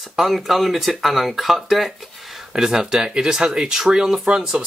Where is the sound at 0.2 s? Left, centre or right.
Centre.